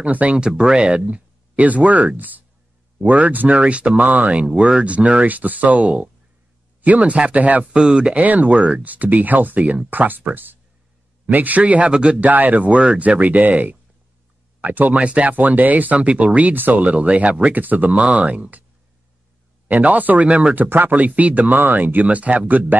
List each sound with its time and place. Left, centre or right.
0.0 s speech: right
7.6 s speech: centre
19.7 s speech: right